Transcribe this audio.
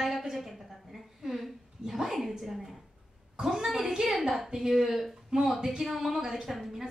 大学受験とかってね。うん。やばいね、うちらね。こんなにできるんだっていう、もう出来のものができたので、皆。